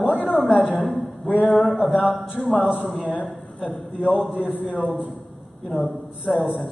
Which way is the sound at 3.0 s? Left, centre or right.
Centre.